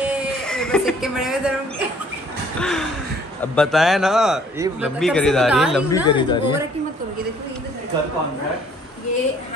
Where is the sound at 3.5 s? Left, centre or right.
Centre.